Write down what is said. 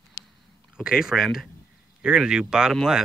Okay, friend, you're going to do bottom left.